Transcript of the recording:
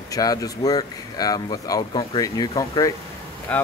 Charges work with old concrete, new concrete.